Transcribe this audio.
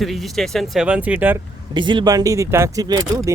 Registration, 7 seater diesel బండి. ఇది taxi plate.